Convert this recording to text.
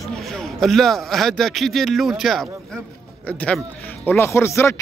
لا هذا كي داير اللون تاعو دهم، والآخر الزرق.